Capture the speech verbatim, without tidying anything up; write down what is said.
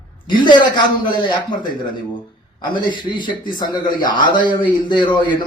ಇಲ್ಲದೆ ಇರೋ ಕಾನೂನುಗಳೆಲ್ಲ ಯಾಕೆ ಮಾಡ್ತಾ ಇದ್ದೀರಾ ನೀವು? ಆಮೇಲೆ ಶ್ರೀ ಶಕ್ತಿ ಸಂಘಗಳಿಗೆ ಆದಾಯವೇ ಇಲ್ಲದೆ ಇರೋ ಹೆಣ್ಣು.